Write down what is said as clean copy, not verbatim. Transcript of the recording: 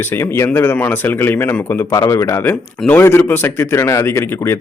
செய்யும். எந்த விதமான செல்களையுமே நமக்கு வந்து பரவ விடாது. நோய் எதிர்ப்பு சக்தி திறனை அதிகரிக்கக்கூடிய